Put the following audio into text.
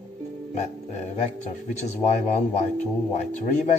vector, which is y1, y2, y3.